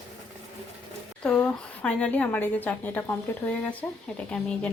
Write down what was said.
তো ফাইনালি আমার এই যে চাটনিটা কমপ্লিট হয়ে গেছে। এটাকে আমি এই যে